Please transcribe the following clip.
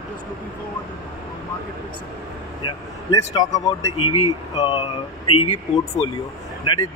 Just looking forward to the market picks up. Yeah. Let's talk about the EV portfolio that is.